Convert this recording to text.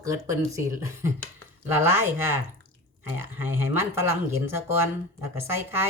เกิดเปิ้นสิ ละลายค่ะ ให้มันฝรั่งเย็นซะก่อน แล้วก็ใส่ไข่